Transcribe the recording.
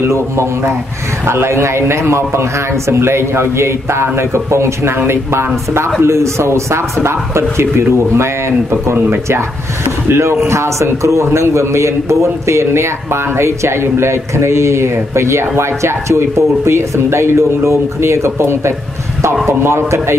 លក់មុងដែរ។ ឥឡូវថ្ងៃនេះមកបង្ហាញសម្លេងឲ្យយាយតានៅកំពង់ឆ្នាំងនេះបានស្ដាប់ឮសូរស័ព្ទ ស្ដាប់ពិតជាពីរោះមែនប្រគុណម្ចាស់។ លោកថាសង្គ្រោះនឹងវាមាន4 ទានអ្នកបានអីចែករំលែកគ្នា បយៈវាចៈជួយពោលពាក្យសម្ដីលួងលោមគ្នា កំពុងតែតបប្រមល់គិតអី។